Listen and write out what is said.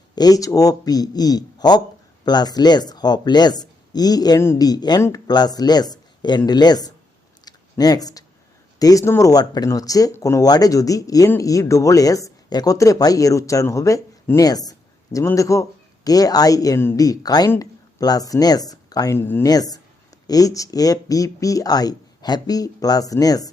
HOPE hope plus less, hopeless. END end plus less, endless. Next 23 নম্বর word pattern হচ্ছে কোনো ওয়ার্ডে যদি NESS একত্রে পাই, এর উচ্চারণ হবে নেস। যেমন দেখো, KIND kind plus ness, kindness. HAPPI happy plus ness.